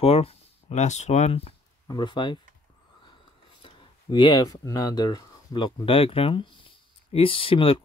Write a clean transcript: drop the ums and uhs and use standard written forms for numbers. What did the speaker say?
4, last one, number 5. We have another block diagram. It's similar.